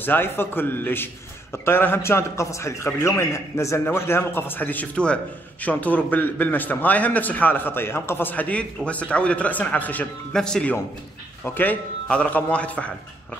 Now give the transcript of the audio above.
زايفه كلش. الطيرة هم كانت بقفص حديد، قبل يومين نزلنا وحده هم بقفص حديد، شفتوها شلون تضرب بالمشتم. هاي هم نفس الحالة خطيه، هم قفص حديد وهسه تعودت راسا على الخشب بنفس اليوم. okay، هذا رقم واحد فحل.